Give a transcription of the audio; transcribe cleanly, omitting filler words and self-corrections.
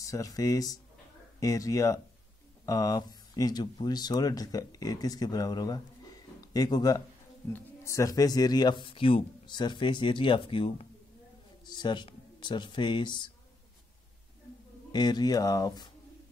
Surface area of ये जो पूरी सॉलिड का किसके बराबर होगा? एक होगा surface area of cube, surface area of cube, surface area of।